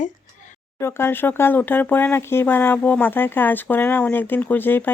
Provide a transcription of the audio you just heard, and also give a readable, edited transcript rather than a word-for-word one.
সকাল সকাল ওঠার পরে না কী বানাবো মাথায় কাজ করে না, অনেকদিন খুঁজেই পাই।